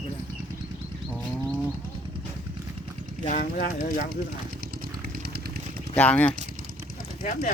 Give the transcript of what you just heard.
อ๋อ ยางไม่ได้นะยางขึ้นอ่ะ ยางเนี่ย แถมเนี่ย